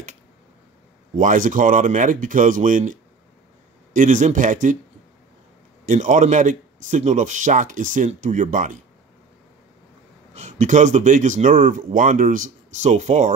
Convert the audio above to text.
Why is it called automatic? Because when it is impacted, an automatic signal of shock is sent through your body. Because the vagus nerve wanders so far,